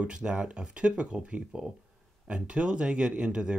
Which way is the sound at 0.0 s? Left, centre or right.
Centre.